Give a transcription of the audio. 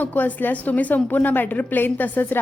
नको असल्यास तुम्ही संपूर्ण बॅटर प्लेन तसंच.